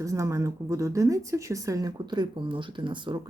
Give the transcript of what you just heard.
В знаменнику буде одиниця, в чисельнику 3 помножити на 48.